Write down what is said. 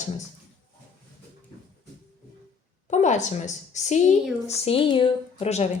Побачимось. See you. See you. Рожевий.